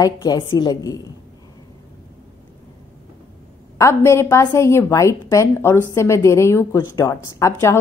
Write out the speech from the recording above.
कैसी लगी। अब मेरे पास है ये वाइट पेन और उससे मैं दे रही हूँ कुछ डॉट्स। आप चाहो।